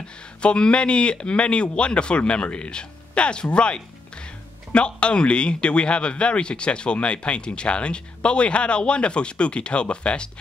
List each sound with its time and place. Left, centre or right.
0.4 s a man's voice: left